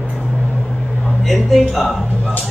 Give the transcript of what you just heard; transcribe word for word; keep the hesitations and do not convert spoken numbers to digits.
炎天下とか。